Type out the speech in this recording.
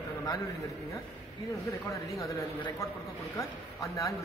Manual reading எடுப்பீங்க. இது வந்து ரெக்கார்ட் ரீடிங். அதில் நீங்கள் ரெக்கார்ட் கொடுக்க கொடுக்க அந்த ஆங்கிள்.